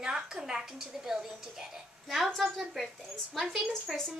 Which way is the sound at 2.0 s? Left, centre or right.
Centre.